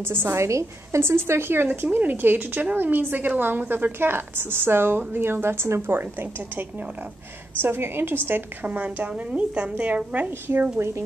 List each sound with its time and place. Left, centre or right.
0.0 s speech: right
0.4 s a woman's voice: right
1.0 s speech: right
7.6 s speech: right
8.6 s a woman's voice: right
9.1 s a woman's voice: right
10.8 s a woman's voice: right